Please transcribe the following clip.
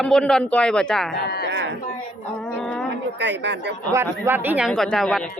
ตำบลดอนกอยบ่จ้า จ้า อ๋อ มันอยู่ใกล้บ้านเจ้า วัดอีหยังก่อนจ้าวัด